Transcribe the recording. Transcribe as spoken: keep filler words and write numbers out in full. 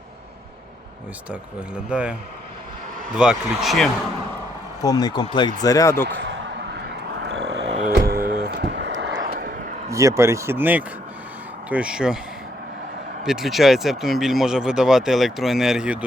Ось так виглядає. Два ключі, повний комплект зарядок. Е, Є перехідник, той, що підключається автомобіль, може видавати електроенергію до.